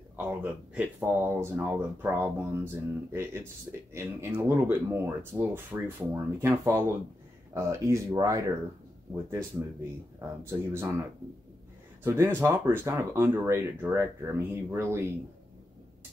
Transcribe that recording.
All the pitfalls and all the problems, and it's in a little bit more. It's a little free form. He kind of followed Easy Rider with this movie. So he was on a. So Dennis Hopper is kind of underrated director. I mean, he really.